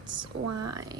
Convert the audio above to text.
Why?